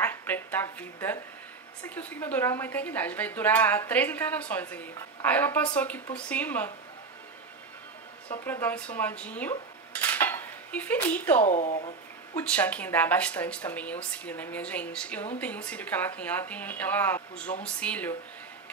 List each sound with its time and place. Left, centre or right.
0.0 s a woman's voice: centre
8.5 s speech: centre
11.4 s speech: left
12.4 s a woman's voice: centre